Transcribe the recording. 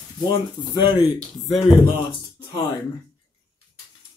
One very, very last time.